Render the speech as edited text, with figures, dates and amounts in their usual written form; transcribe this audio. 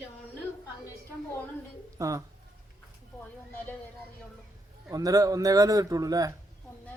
ലോണിന് അന്വേഷിക്കാൻ പോണുണ്ട്. ആ. പോയി വന്നാലേ വേറെ അറിയുള്ളൂ. 1.5 1.25 കിട്ടുള്ളൂ അല്ലേ?